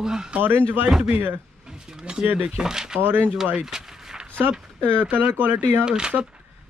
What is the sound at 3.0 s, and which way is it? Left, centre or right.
Speech, right.